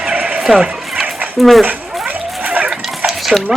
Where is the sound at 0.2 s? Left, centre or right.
Right.